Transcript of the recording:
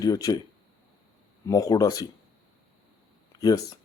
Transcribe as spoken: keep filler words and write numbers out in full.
হচ্ছে মকর রাশি। ইয়েস।